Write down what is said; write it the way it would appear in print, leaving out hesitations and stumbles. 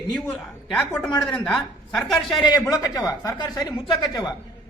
ನೀವು ಟ್ಯಾಕ್ ಕೊಟ್ಟು ಮಾಡೋದ್ರಿಂದ ಸರ್ಕಾರಿ ಶಾಲೆಗೆ ಬೀಳಕಚ್ಚವ, ಸರ್ಕಾರಿ ಶಾಲೆ ಮುಚ್ಚಕಚ್ಚವ.